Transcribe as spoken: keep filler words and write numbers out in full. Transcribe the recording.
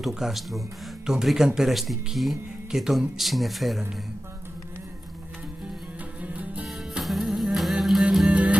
Το κάστρο. Τον βρήκαν περαστικοί και τον συνεφέρανε.